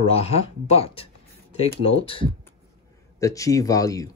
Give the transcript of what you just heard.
Raha, but take note the chi value.